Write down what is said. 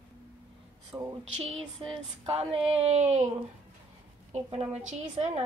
So cheese is coming. இப்போ நம்ம சீஸை.